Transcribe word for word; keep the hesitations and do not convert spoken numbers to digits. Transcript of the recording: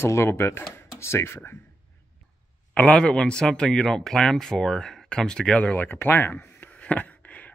A little bit safer. I love it when something you don't plan for comes together like a plan.